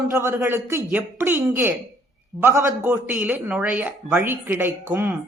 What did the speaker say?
போன்றவர்களுக்கு எப்படி இங்கே பகவத் கோஷ்டியிலே நுழைய வழி கிடைக்கும்?